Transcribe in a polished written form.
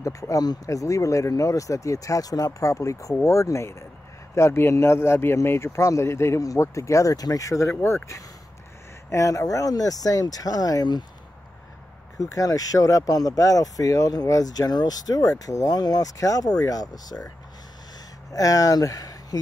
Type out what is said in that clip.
As Lee would later notice, that the attacks were not properly coordinated. That'd be a major problem. They didn't work together to make sure that it worked. And around this same time, who kind of showed up on the battlefield was General Stuart, the long-lost cavalry officer. And he